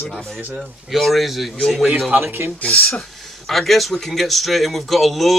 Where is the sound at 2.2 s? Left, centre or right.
Right.